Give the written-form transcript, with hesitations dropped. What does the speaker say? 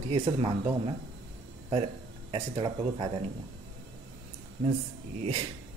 ये सब मानता हूँ मैं, पर ऐसी तड़प का कोई फ़ायदा नहीं है। मीन्स ये।